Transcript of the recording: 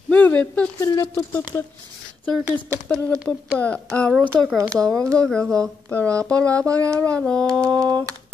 Move it. Circus. Circus.